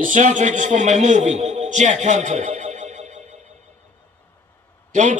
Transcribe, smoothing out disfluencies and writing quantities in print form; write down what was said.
The soundtrack is from my movie, Jack Hunter. Don't